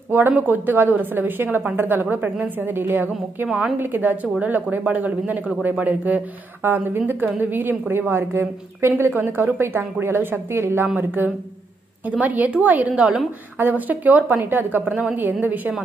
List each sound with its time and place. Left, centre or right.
0.1 s a woman's voice: right
3.4 s a woman's voice: centre
3.7 s a woman's voice: right
13.6 s a woman's voice: right